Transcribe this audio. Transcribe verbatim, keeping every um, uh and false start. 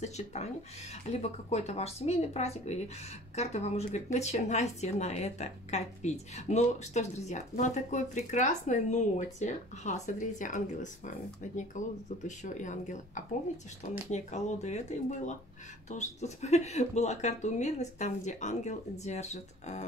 Сочетание, либо какой-то ваш семейный праздник, и карта вам уже говорит, начинайте на это копить. Ну что ж, друзья, на такой прекрасной ноте, ага, смотрите, ангелы с вами, на дне колоды тут еще и ангелы. А помните, что на дне колоды этой было? Тоже тут была карта умеренность, там, где ангел держит э,